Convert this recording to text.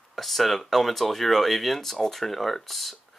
A set of Elemental Hero Avians, alternate arts.